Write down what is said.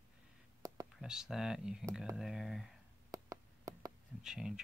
Press that, you can go there and change.